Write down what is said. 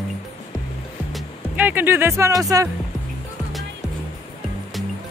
I can do this one also.